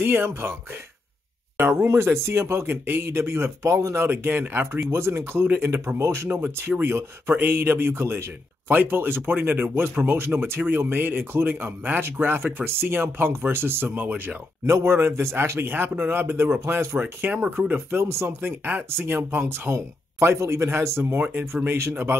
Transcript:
CM Punk. There are rumors that CM Punk and AEW have fallen out again after he wasn't included in the promotional material for AEW Collision. Fightful is reporting that there was promotional material made, including a match graphic for CM Punk versus Samoa Joe. No word on if this actually happened or not, but there were plans for a camera crew to film something at CM Punk's home. Fightful even has some more information about